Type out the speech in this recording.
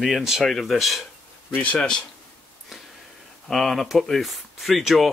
The inside of this recess, and I put the Freejaw